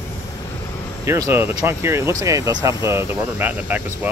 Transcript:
Here's the trunk here. It looks like it does have the rubber mat in the back as well.